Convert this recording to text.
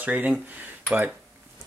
Frustrating, but